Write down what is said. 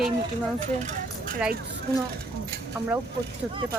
এই মিকি মাউসের রাইডসগুলো আমরাও চড়তে পারবো।